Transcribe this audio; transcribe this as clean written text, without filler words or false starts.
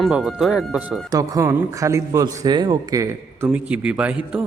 সম্ভবত 1 বছর। তখন খালিদ বলছে, ওকে, তুমি কি বিবাহিত?